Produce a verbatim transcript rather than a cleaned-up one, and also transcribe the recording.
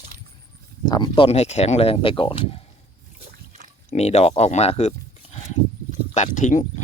ทำต้นให้แข็งแรงไปก่อน มีดอกออกมาคือ ตัดทิ้ง